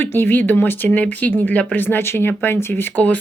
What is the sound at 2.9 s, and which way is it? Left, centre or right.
Speech, left.